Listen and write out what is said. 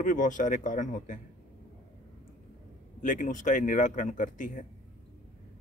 भी बहुत सारे कारण होते हैं, लेकिन उसका ये निराकरण करती है।